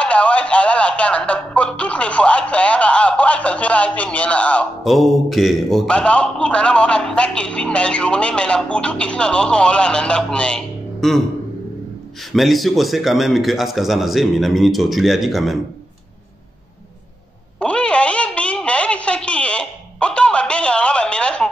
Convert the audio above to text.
Dawaj alalaka na ndako po toutes les fois Axe ayaka awa, po Axe azwela azemi yana awa. Bazala kokutana bango na Kevin na journée, mais na butu Kevin azozonga olala na ndako na ye. Mais Lisiko sait quand même que Aska aza na zemi na minute oyo, tu lui as dit quand même? Oui, ayebi, nayebisaki ye. Pourtant babengaka nga bamenace.